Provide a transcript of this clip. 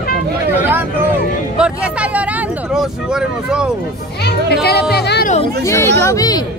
Llorando. ¿Por qué está llorando? Entró sudor en los ojos. Es que le pegaron. Sí, yo vi.